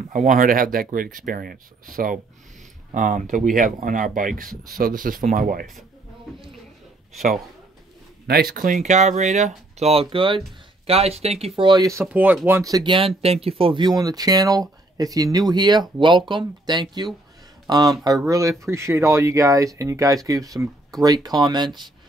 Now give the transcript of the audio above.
I want her to have that great experience. So that we have on our bikes. So this is for my wife. So nice clean carburetor. It's all good. Guys, thank you for all your support once again. Thank you for viewing the channel. If you're new here, welcome. Thank you. I really appreciate all you guys, and you guys gave some great comments.